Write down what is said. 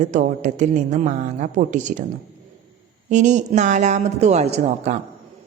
തോട്ടത്തിൽ നിന്ന് മാങ്ങ പൊട്ടിച്ചിരുന്നു. ഇനി നാലാമത്തത് വായിച്ചു നോക്കാം.